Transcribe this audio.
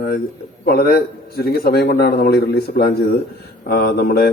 വളരെ ചുരുങ്ങിയ സമയം കൊണ്ടാണ് നമ്മൾ ഈ റിലീസ് പ്ലാൻ ചെയ്തത്. നമ്മുടെ